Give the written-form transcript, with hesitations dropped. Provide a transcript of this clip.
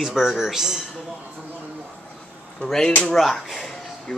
Cheeseburgers. We're ready to rock.